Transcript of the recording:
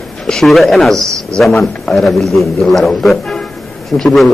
Şiire en az zaman ayırabildiğim yıllar oldu. Çünkü bir